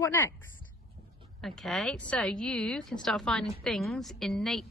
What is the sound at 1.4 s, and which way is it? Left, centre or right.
A woman's voice, centre.